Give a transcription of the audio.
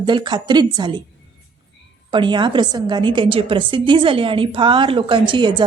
खात्रीच झाली. पण या प्रसंगाने त्यांची प्रसिद्धी झाली आणि फार लोकांची ये जा.